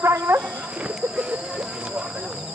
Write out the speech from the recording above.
ざいます。